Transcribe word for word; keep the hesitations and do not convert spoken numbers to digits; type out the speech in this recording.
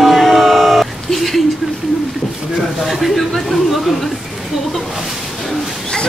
Tingnan niyo. Ano ba itong mga to?